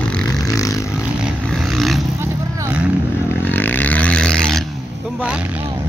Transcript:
Tumba?